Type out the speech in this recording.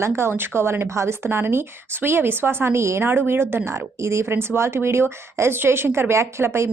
బలంగా ఉంచుకోవాలని భావిస్తున్నానని, స్వీయ విశ్వాసాన్ని ఏనాడు వీడొద్దన్నారు. ఇది ఫ్రెండ్స్ వాల్టి వీడియో. ఎస్ జయశంకర్ వ్యాఖ్యలపై.